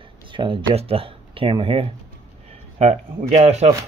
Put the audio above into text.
Just trying to adjust the camera here. All right, we got ourselves.